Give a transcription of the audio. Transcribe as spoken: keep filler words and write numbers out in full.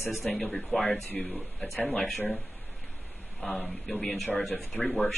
Assistant, you'll be required to attend lecture. Um, you'll be in charge of three workshops.